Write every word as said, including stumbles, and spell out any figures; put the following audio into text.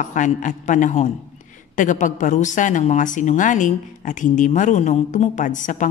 At panahon. Tagapagparusa ng mga sinungaling at hindi marunong tumupad sa pangako.